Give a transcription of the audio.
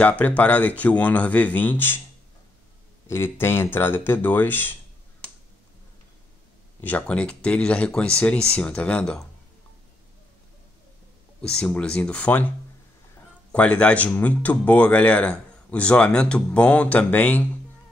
Já preparado aqui o Honor V20. Ele tem entrada P2. Já conectei, ele já reconheceu ali em cima, tá vendo? O símbolozinho do fone. Qualidade muito boa, galera. O isolamento bom também.